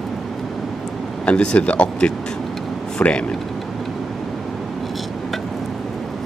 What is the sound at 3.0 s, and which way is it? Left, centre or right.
Speech, left.